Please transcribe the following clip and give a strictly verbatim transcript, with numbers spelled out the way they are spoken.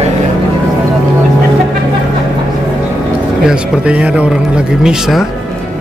Ya, sepertinya ada orang lagi misa.